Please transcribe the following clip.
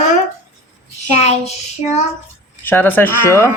400. 450.